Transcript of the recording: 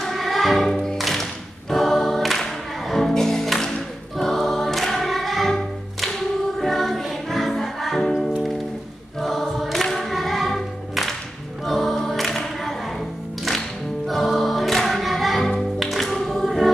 Nadal, polo Nadal, polo Nadal, turrón e mazapán. Polo Nadal, polo Nadal, polo Nadal.